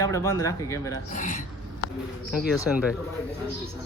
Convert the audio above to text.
આપણે બંધ રાખી કેમેરા. શું કહે અશ્વિનભાઈ?